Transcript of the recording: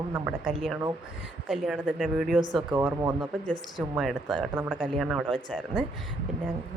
നമ്മുടെ കല്യാണവും കല്യാണത്തിന്റെ വീഡിയോസും ഒക്കെ ഓർമ്മ വന്നു. അപ്പം ജസ്റ്റ് ചുമ്മാ എടുത്തതാണ് കേട്ടോ. നമ്മുടെ കല്യാണം അവിടെ വെച്ചായിരുന്നേ. പിന്നെ.